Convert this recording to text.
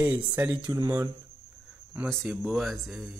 Hey, salut tout le monde. Moi c'est Boaz.